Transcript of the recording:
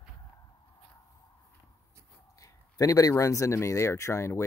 If anybody runs into me, they are trying way